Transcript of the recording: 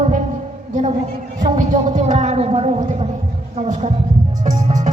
করবেন যেন সঙ্গীত জগতে ওরা আরও বড় হতে পারে। নমস্কার।